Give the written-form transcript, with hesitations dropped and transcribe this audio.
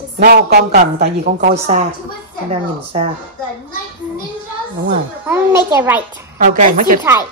No, con cần tại vì con coi xa. Con đang nhìn xa. Đúng rồi. Let me make it right. It's too Ok, make it tight.